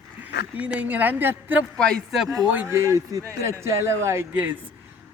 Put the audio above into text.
ഇതിനെങ്ങനെ എന്റെ എത്ര പൈസ പോയി ഗേസ്, ഇത്ര ചെലവായി ഗേസ്.